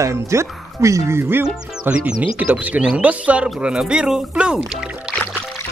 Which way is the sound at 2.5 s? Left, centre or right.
Right.